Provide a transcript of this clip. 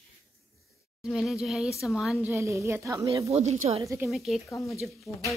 मैंने जो है ये सामान जो है ले लिया था। मेरा बहुत दिल चाह रहा था कि मैं केक खाऊं, मुझे बहुत।